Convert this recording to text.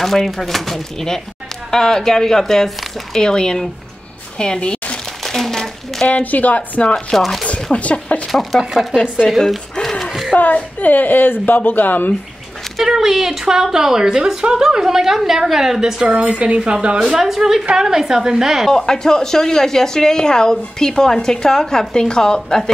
I'm waiting for the weekend to eat it. Gabby got this alien candy. And she got Snot Shots, which I don't know what this is. But it is bubble gum. Literally $12. It was $12. I'm like, I'm never going out of this store only spending $12. I was really proud of myself. And then, oh, I showed you guys yesterday how people on TikTok have a thing called